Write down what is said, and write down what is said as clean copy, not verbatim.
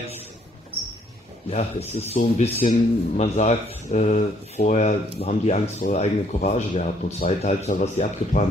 Ja, es ist so ein bisschen, man sagt, vorher haben die Angst vor der eigenen Courage gehabt und zweite Halbzeit, was die abgebrannt.